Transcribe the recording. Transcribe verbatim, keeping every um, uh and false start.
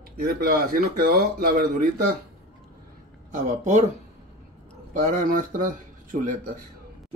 Mire, plebada, así nos quedó la verdurita a vapor para nuestras chuletas.